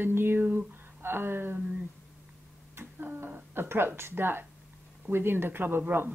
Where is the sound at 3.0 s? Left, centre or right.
Right.